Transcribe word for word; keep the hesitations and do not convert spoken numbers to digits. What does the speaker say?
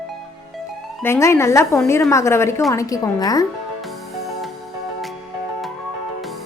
வெங்காயம் நல்லா பொன்னிறமாகிற வரைக்கும் வணக்கிக்கோங்க.